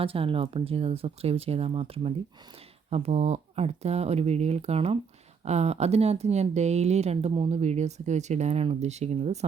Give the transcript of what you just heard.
ആ channel open ചെയ്ത് അത് സബ്സ്ക്രൈബ് ചെയ്താൽ മാത്രം മതി. അപ്പോൾ അടുത്ത ഒരു വീഡിയോയിൽ കാണാം. അതിനകത്ത് ഞാൻ ഡെയിലി 2-3 വീഡിയോസൊക്കെ വെച്ചിടാനാണ് ഉദ്ദേശിക്കുന്നത്.